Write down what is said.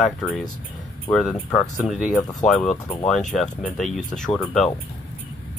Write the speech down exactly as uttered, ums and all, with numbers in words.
Factories, where the proximity of the flywheel to the lineshaft meant they used a shorter belt.